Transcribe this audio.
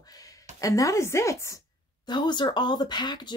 And that is it. Those are all the packages.